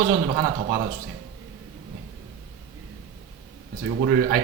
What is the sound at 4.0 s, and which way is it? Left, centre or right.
Speech, right.